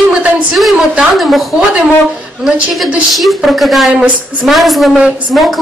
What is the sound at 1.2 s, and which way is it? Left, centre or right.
A woman's voice, centre.